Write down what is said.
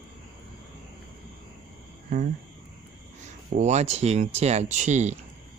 我请假去。